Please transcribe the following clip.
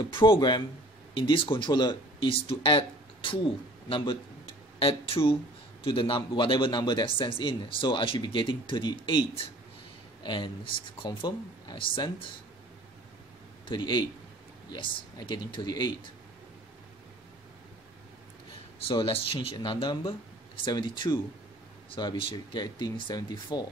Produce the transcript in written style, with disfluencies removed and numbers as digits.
The program in this controller is to add 2 to the whatever number that sends in. So I should be getting 38, and confirm, I sent 38. Yes, I'm getting 38. So let's change another number, 72. So I be getting 74.